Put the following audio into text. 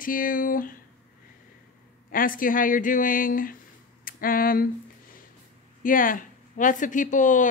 To you, ask you how you're doing. Yeah, lots of people